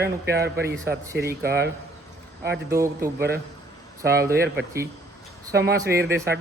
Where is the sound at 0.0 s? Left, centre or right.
Right.